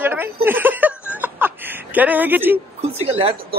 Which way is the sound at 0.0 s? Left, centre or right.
Centre.